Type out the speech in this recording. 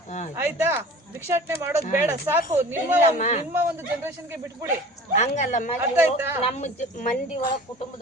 ಆಯ್ತಾ? ಭಿಕ್ಷಾಟನೆ ಮಾಡೋದ್ ಬೇಡ, ಸಾಕು. ನಿಮ್ಮ ಒಂದು ಜನರೇಷನ್ಗೆ ಬಿಟ್ಬಿಡಿ. ಹಂಗಲ್ಲಮ್ಮ. ಅರ್ಥ ಆಯ್ತಾ? ನಮ್ಮ ಮಂದಿ ಒಳಗ್ ಕುಟುಂಬದ.